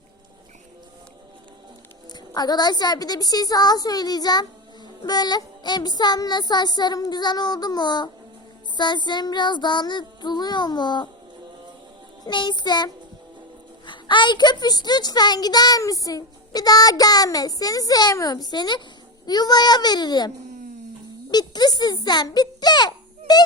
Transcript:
Arkadaşlar, bir de bir şey daha söyleyeceğim. Böyle elbisemle saçlarım güzel oldu mu? Saçlarım biraz dağınık duruyor mu? Neyse. Ay köpüş, lütfen gider misin? Bir daha gelme. Seni sevmiyorum. Seni yuvaya veririm. Bitlisin sen. Bitli.